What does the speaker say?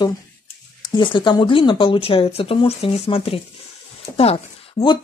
Если кому длинно получается, то можете не смотреть. Так, вот.